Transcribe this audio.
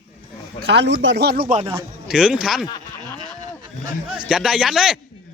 ขาลุดบอลฮอดลูกบอลอ่ะ ถึงทัน ยัดได้ยัดเลย